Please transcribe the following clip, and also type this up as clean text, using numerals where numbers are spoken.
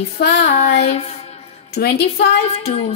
5, 25 2.